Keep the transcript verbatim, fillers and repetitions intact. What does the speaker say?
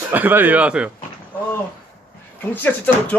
빨리 일어나세요. 아, 경치가 진짜 좋죠.